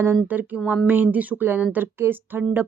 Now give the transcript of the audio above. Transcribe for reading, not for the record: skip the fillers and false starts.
नंतर किंवा मेहंदी सुकल्यानंतर केस थंड.